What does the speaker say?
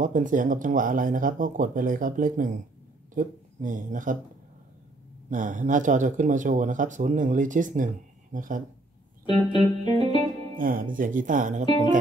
ว่าเป็นเสียงกับจังหวะอะไรนะครับ ก็กดไปเลยครับเลข1ชึบนี่นะครับ หน้าจอจะขึ้นมาโชว์นะครับ01 regis 1นะครับ เป็นเสียงกีตาร์นะครับผมแต่ง